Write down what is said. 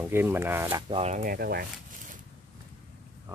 Kim mình đặt rồi đó nghe các bạn.